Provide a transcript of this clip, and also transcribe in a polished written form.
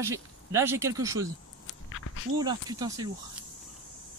Là, j'ai quelque chose. Ouh là, putain, c'est lourd.